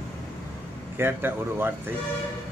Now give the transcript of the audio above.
கேட்ட ஒரு வார்த்தை.